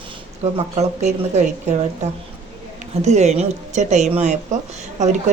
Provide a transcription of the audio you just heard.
അപ്പോൾ മക്കളൊക്കെ ഇരുന്ന് കഴിക്കണം കേട്ടോ. അത് കഴിഞ്ഞ് ഉച്ച ടൈമായപ്പോൾ അവർക്ക്.